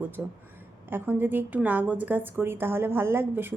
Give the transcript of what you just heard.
পুজো। এখন যদি একটু না গোছগাছ করি তাহলে ভাল লাগবে?